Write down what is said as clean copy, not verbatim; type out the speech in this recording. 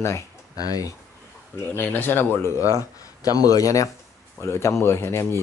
Này, đây, lửa này nó sẽ là bộ lửa 110 nha anh em, bộ lửa 110 anh em nhìn.